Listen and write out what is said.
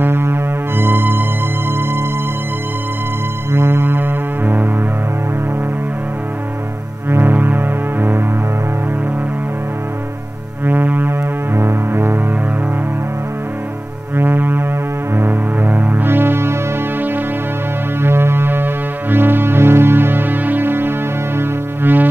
(no speech)